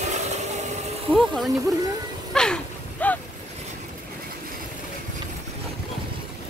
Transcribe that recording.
Kalau nyebur gimana?